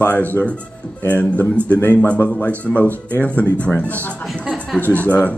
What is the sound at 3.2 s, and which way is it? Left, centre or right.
Speech, left.